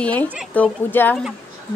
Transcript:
तो पूजा।